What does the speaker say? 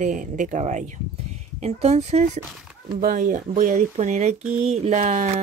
De caballo. Entonces voy a disponer aquí la